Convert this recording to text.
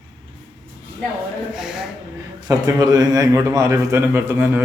സത്യം പറഞ്ഞു കഴിഞ്ഞാൽ ഇങ്ങോട്ട് മാറിയപ്പോഴത്തേനും പെട്ടെന്ന് തന്നെ.